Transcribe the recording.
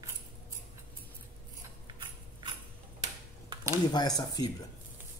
Onde vai essa fibra?